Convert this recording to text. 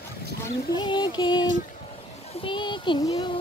I'm begging, begging you.